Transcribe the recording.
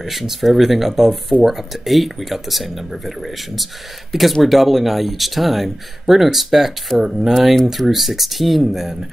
For everything above 4 up to 8, we got the same number of iterations. Because we're doubling I each time, we're going to expect for 9 through 16 then